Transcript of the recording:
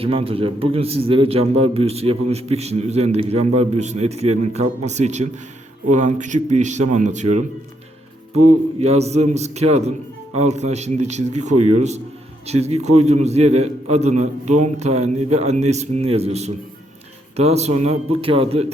Ercüment Hoca. Bugün sizlere cambar büyüsü yapılmış bir kişinin üzerindeki cambar büyüsünün etkilerinin kalkması için olan küçük bir işlem anlatıyorum. Bu yazdığımız kağıdın altına şimdi çizgi koyuyoruz. Çizgi koyduğumuz yere adını, doğum tarihini ve anne ismini yazıyorsun. Daha sonra bu kağıdı